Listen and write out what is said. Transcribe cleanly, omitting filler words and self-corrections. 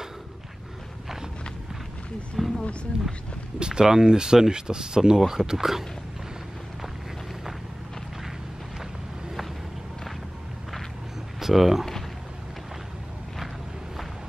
Ти си имал сънища. Странни сънища се сънуваха тук. Та.